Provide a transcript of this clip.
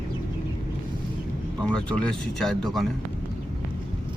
আমরা চলে এসেছি চায়ের দোকানে।